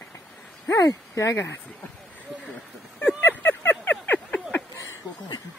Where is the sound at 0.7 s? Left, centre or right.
Left.